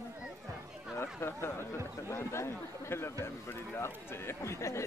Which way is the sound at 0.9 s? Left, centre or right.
Left.